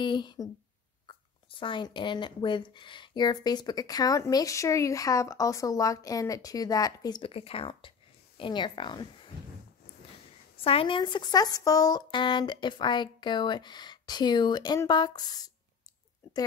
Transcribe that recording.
Sign in with your Facebook account. Make sure you have also logged in to that Facebook account in your phone. Sign in successful, and if I go to inbox, there.